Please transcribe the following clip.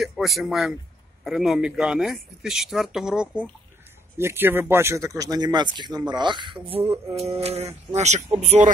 Ось ми маємо Renault Megane 2004 року, яке ви бачили також на німецьких номерах в наших обзорах.